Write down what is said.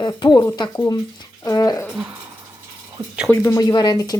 Пору таку, хоч би мої вареники.